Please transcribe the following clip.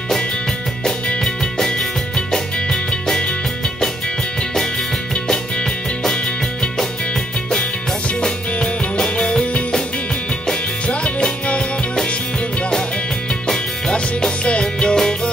Dashing in on the way, driving on a cheaper line, dashing sand over.